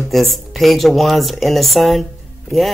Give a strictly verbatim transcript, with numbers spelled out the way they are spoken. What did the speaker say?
This Page of Wands in the Sun. Yeah.